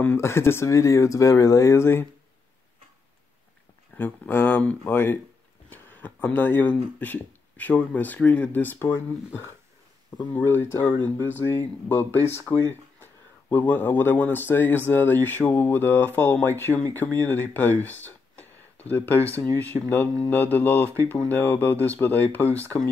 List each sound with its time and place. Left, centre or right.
0.0 s speech: left
3.9 s speech: left